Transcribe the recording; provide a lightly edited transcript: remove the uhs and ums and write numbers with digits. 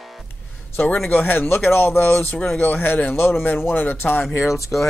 So we're going to go ahead and look at all those. We're going to go ahead and load them in one at a time here. Let's go ahead.